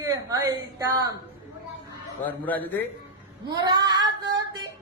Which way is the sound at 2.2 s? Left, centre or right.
Centre.